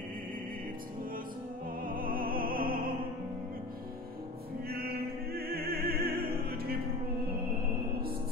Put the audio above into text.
Liebste Sang will mir die Brust.